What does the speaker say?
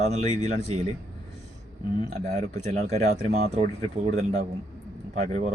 എന്നുള്ള രീതിയിലാണ് ചെയ്യൽ. എല്ലാവരും ഇപ്പോൾ ചില ആൾക്കാർ രാത്രി മാത്രം ഓടി ട്രിപ്പ് കൂടുതലുണ്ടാകും, പകൽ.